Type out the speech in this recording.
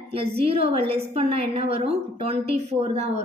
ஜீரோவை லெஸ் பண்ணால் என்ன வரும்? 24 தான் வரும்.